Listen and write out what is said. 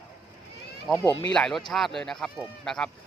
ของผมมีหลายรสชาติเลยนะครับผมนะครับ